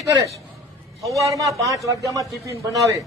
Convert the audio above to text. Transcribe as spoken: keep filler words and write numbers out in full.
કરે છે. સવારમાં પાંચ વાગ્યામાં ટિફિન બનાવે.